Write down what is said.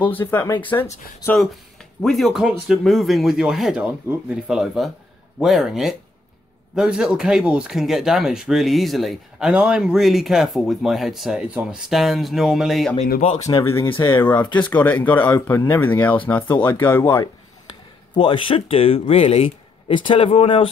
If that makes sense. So with your constant moving with your head on, ooh, nearly fell over, wearing it, those little cables can get damaged really easily. And I'm really careful with my headset. It's on a stand normally. I mean, the box and everything is here where I've just got it and got it open and everything else, and I thought I'd go, right, what I should do really is tell everyone else.